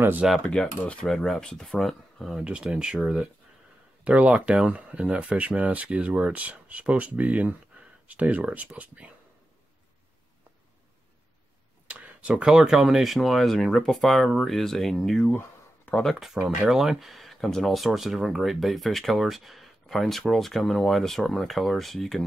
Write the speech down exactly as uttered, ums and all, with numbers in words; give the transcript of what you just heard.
I'm gonna zap again those thread wraps at the front uh, just to ensure that they're locked down and that fish mask is where it's supposed to be and stays where it's supposed to be. So color combination wise, I mean, Ripple Fiber is a new product from Hareline. Comes in all sorts of different great bait fish colors. Pine squirrels come in a wide assortment of colors, so you can